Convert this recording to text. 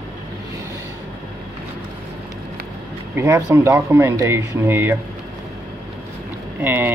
We have some documentation here.